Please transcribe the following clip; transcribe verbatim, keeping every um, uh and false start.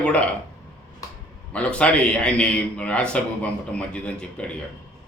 కూడా మళ్ళొకసారి ఆయన్ని రాజ్యసభకు పంపటం మంచిదని చెప్పి అడిగారు.